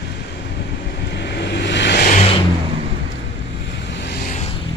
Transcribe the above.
(no speech)